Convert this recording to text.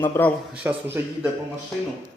Набрав, зараз вже їде по машину.